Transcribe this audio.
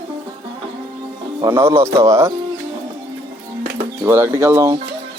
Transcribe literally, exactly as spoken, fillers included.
One అవర్లో వస్తావా? ఇవాళ ఎక్కడికి వెళ్దాం?